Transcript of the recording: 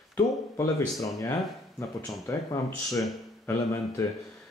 Tu po lewej stronie na początek mam trzy elementy.